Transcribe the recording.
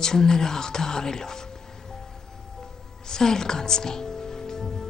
Դժվարությունները հաղթահարելով։ Սա էլ կանցնի։